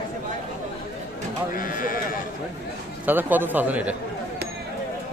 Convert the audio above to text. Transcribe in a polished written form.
চাচা কত চাচ্ছেন এটা?